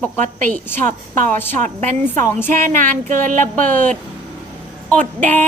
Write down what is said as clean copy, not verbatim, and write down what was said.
ปกติช็อตต่อช็อตแบนสองแช่นานเกินระเบิด อดแด